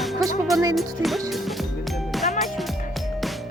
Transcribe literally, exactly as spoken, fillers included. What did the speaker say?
Koş babanın elini tut Hiloş. Ama şu.